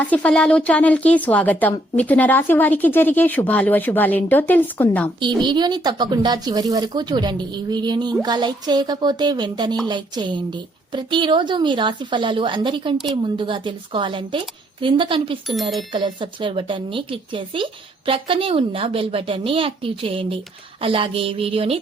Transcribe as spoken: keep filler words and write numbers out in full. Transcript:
రాశి ఫలాలు ఛానల్ కి స్వాగతం. మిథున రాశి వారికి జరిగే శుభాలు అశుభాలేంటో తెలుసుకుందాం. ఈ వీడియోని తప్పకుండా చివరి వరకు చూడండి. ఈ వీడియోని ఇంకా లైక్ చేయకపోతే వెంటనే లైక్ చేయండి. ప్రతిరోజు మీ రాశి ఫలాలు అందరికంటే ముందుగా తెలుసుకోవాలంటే క్రింద కనిపిస్తున్న red colour subscribe button ని క్లిక్ చేసి ప్రక్కనే ఉన్న బెల్ బటన్ ని యాక్టివ్ చేయండి. అలాగే ఈ వీడియోని.